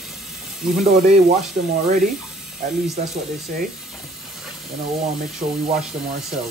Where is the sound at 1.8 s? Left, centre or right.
Centre.